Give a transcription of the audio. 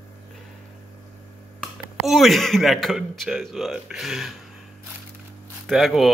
Uy, la concha de su madre. Te da como.